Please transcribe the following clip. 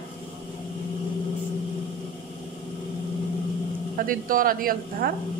هذه الدورة ديال الظهر.